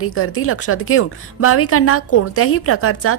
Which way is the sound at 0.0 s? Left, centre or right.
Left.